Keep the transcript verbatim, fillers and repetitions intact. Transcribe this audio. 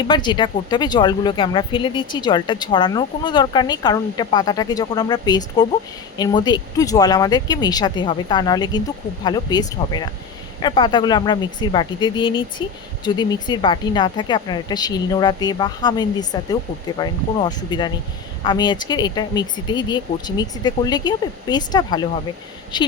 এবার যেটা করতে হবে, জলগুলোকে আমরা ফেলে দিচ্ছি। জলটা ঝরানোর কোনো দরকার নেই, কারণ এটা পাতাটাকে যখন আমরা পেস্ট করব এর মধ্যে একটু জল আমাদেরকে মেশাতে হবে, তা নাহলে কিন্তু খুব ভালো পেস্ট হবে না। এবার পাতাগুলো আমরা মিক্সির বাটিতে দিয়ে নিচ্ছি। যদি মিক্সির বাটি না থাকে আপনারা এটা শিলনোড়াতে বা হামেনদিস্তাতেও করতে পারেন, কোনো অসুবিধা নেই। আমি আজকের এটা মিক্সিতেই দিয়ে করছি। মিক্সিতে করলে কী হবে, পেস্টটা ভালো হবে। শিল।